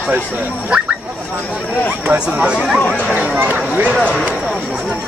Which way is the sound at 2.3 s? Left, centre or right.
Centre.